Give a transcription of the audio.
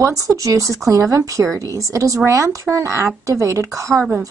Once the juice is clean of impurities, it is ran through an activated carbon